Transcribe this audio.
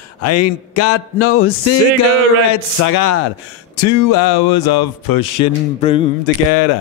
I ain't got no cigarettes. I got 2 hours of pushing broom to get a